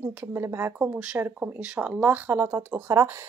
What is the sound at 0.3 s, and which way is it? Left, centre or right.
Speech, right.